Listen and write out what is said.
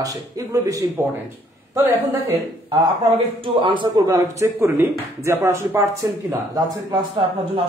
আসে, এগুলো বেশি ইম্পর্টেন্ট। তাহলে এখন দেখেন, আপনারা আমাকে একটু আনসার করবেন, আমি একটু চেক করে নিই যে আপনারা আসলে পারছেন কিনা। আজকের ক্লাসটা আপনার জন্য।